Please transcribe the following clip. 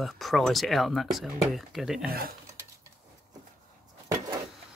Prise it out, and that's how we get it out.